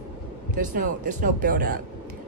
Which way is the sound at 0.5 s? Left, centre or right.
Right.